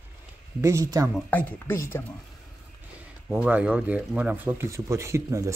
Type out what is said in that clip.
Beži tamo, ajde, beži tamo. Ovaj ovdje, moram Flokicu pod hitno da